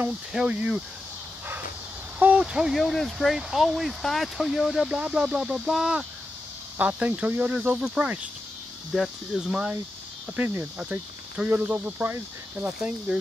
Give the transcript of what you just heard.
Don't tell you, oh, Toyota's great, always buy Toyota, blah, blah, blah, blah, blah. I think Toyota is overpriced. That is my opinion. I think Toyota's overpriced, and I think there's